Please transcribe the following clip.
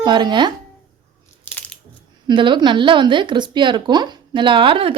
பாருங்கள், இந்தளவுக்கு நல்லா வந்து கிறிஸ்பியாக இருக்கும். நல்லா ஆறுனதுக்கு.